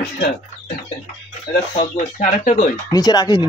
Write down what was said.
এটা খরগোশ। আরেকটা কই? নিচে রাখিস।